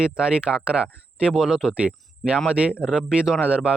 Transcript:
तारीख 11 ते बोलत होते. यामध्ये रब्बी 2022.